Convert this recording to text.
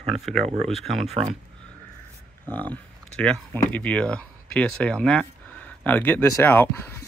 Trying to figure out where it was coming from. So yeah, I want to give you a PSA on that. Now to get this out,